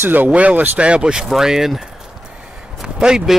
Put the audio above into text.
This is a well-established brand. They've been